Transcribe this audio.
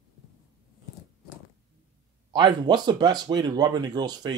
Ivan, what's the best way to rub in a girl's face?